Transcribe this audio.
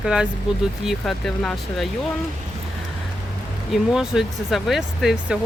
Якраз будуть їхати в наш район і можуть завести всього.